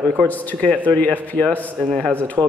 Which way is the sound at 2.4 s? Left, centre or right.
Right.